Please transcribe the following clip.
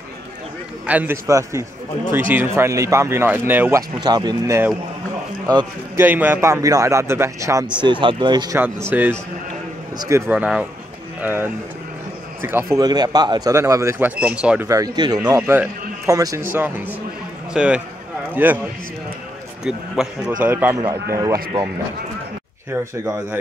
End this first pre-season friendly, Banbury United 0, West Bromwich Albion 0. A game where Banbury United had the best chances, had the most chances. It's a good run out, and I thought we were going to get battered. So I don't know whether this West Brom side are very good or not, but promising signs. So yeah, good. As I said, Banbury United 0, West Brom 0. Here I say, guys, I hope